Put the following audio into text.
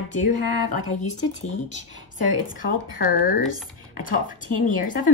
I do have, like I used to teach, so it's called PERS. I taught for 10 years. I have a